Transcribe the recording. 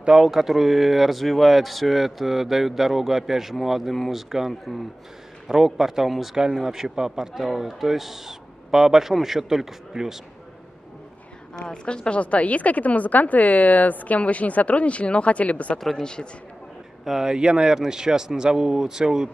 Который развивает все это, дают дорогу, опять же, молодым музыкантам. Рок-портал, музыкальный вообще по порталу. То есть, по большому счету, только в плюс. Скажите, пожалуйста, есть какие-то музыканты, с кем вы еще не сотрудничали, но хотели бы сотрудничать? Я, наверное, сейчас назову целую